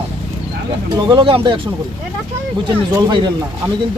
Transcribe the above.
লগে লগে আমরা অ্যাকশন করি, বুঝছেন নি? জল ফাইরেন না। আমি কিন্তু।